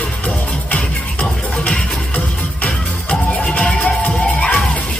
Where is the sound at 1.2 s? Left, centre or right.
Left.